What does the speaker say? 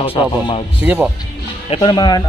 Usapang mags. Sige po. Ito naman.